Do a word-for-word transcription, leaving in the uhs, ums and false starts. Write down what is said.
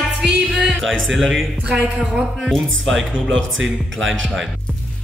Zwiebeln, drei Sellerie, drei Karotten und zwei Knoblauchzehen klein schneiden.